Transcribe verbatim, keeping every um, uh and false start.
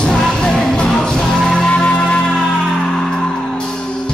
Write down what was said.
Żadnej małża.